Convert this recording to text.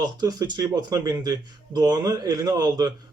Kalktı, sıçrayıp atına bindi. Doğan'ı eline aldı.